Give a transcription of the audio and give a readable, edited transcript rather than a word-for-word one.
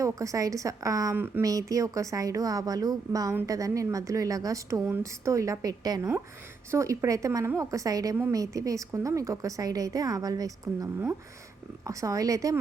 ఒక సైడ్ మేతి, ఒక సైడు ఆవాలు బాగుంటుందని నేను మధ్యలో ఇలాగా స్టోన్స్తో ఇలా పెట్టాను. సో ఇప్పుడైతే మనము ఒక సైడ్ ఏమో మేతి వేసుకుందాం, ఇంకొక సైడ్ అయితే ఆవాలు వేసుకుందాము. సాయిల్ అయితే.